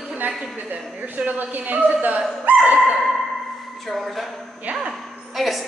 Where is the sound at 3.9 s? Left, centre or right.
Centre.